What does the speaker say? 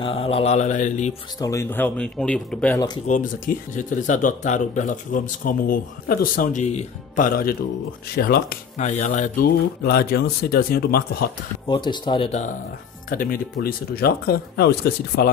A Lala e Eli estão lendo realmente um livro do Berlock Gomes aqui. Do jeito eles adotaram o Berlock Gomes como tradução de paródia do Sherlock. Aí ela é do Lard Jansen e desenho do Marco Rota. Outra história da Academia de Polícia do Joca. Ah, eu esqueci de falar.